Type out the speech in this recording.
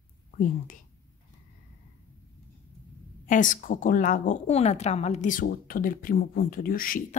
Quindi esco con l'ago una trama al di sotto del primo punto di uscita.